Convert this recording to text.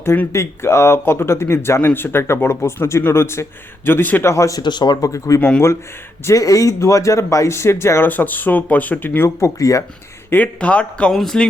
Authentic কতটা তিনি জানেন সেটা একটা বড় প্রশ্নচিহ্ন রয়েছে। যদি সেটা হয় সেটা সবার পক্ষে খুবই মঙ্গল। যে এই 2022-এর যে 11,765 নিয়োগ প্রক্রিয়া, এর থার্ড কাউন্সিলিং।